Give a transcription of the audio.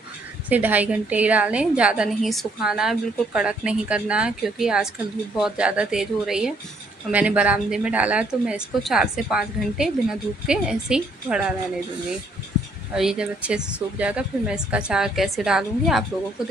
से 2.5 घंटे ही डालें, ज़्यादा नहीं सुखाना है, बिल्कुल कड़क नहीं करना है, क्योंकि आजकल धूप बहुत ज़्यादा तेज़ हो रही है। और मैंने बरामदे में डाला है तो मैं इसको 4 से 5 घंटे बिना धूप के ऐसे ही पड़ा रहने दूँगी। और ये जब अच्छे से सूख जाएगा फिर मैं इसका अचार कैसे डालूँगी आप लोगों को।